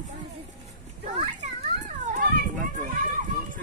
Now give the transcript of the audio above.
4.